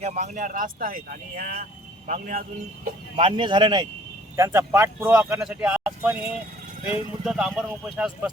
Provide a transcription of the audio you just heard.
या मागण्या रास्त आहेत आणि ह्या मागण्या अजून मान्य झाल्या नाहीत. त्यांचा पाठपुरावा करण्यासाठी आज पण हे बेमुद्दत आमरण उपोषणास.